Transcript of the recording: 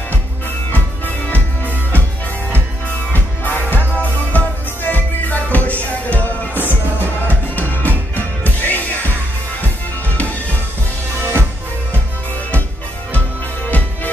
Aquela dos olhos negros e da coxa grossa. Venha!